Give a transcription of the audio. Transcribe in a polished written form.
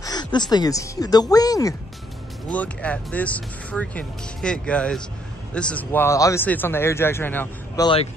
This thing is huge. The wing! Look at this freaking kit, guys. This is wild. Obviously, it's on the air jacks right now, but like,